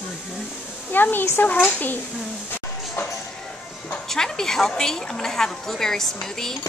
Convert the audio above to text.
Yummy, so healthy. Trying to be healthy, I'm gonna have a blueberry smoothie.